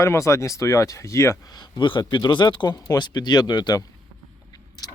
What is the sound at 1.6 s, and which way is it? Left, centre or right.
Speech, left.